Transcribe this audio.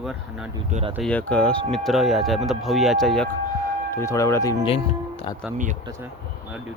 आणि ड्युटीवर आता एक मित्र यायचा आहे, मतलब भाऊ यायचा एक, तो थोड्या वेळात येऊन जाईन. तर आता मी एकटाच आहे, मला ड्युटी.